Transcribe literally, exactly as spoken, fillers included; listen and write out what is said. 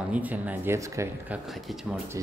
Дополнительная детская, или как хотите, можете.